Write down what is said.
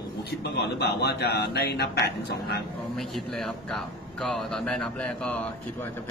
โหคิดมาก่อนหรือเปล่าว่าจะได้นับ8ถึง2ครั้ง ก็ไม่คิดเลยครับกับก็ตอนได้นับแรกก็คิดว่าจะ